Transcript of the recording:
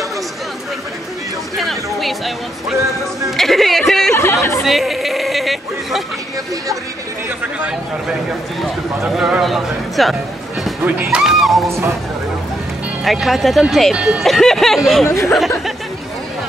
Please, I want to. Så. I caught that on tape.